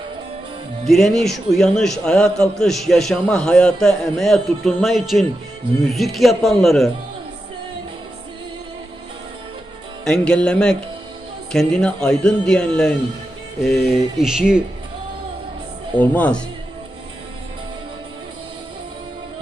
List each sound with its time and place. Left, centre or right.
0.9 s a man's voice: centre
10.0 s a man's voice: centre
16.0 s speech: centre